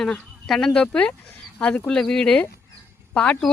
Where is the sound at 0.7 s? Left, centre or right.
Centre.